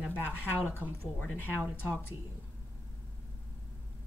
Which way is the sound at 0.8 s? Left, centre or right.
Right.